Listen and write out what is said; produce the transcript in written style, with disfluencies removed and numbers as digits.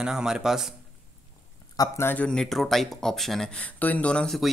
ना हमारे पास अपना जो Nitro type option है। तो इन दोनों में से कोई।